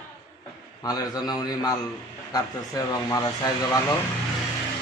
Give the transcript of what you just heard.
মালের জন্য উনি মাল কাটতেছে এবং মালের সাইজও ভালো।